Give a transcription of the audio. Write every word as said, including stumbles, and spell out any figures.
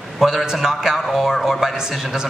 Whether it's a knockout or, or by decision doesn't.